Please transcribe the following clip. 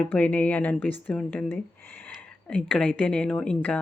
పోయినాయి అని అనిపిస్తూ ఉంటుంది. ఇక్కడైతే నేను ఇంకా.